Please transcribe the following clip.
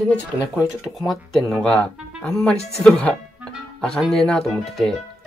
でね、ちょっとね、これちょっと困ってんのが、あんまり湿度が上がんねえなと思ってて、